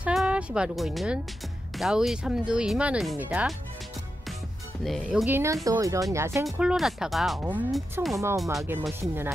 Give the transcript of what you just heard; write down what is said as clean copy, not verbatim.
사시 바르고 있는 라우이 3두 2만원입니다. 네, 여기는 또 이런 야생 콜로라타가 엄청 어마어마하게 멋있는.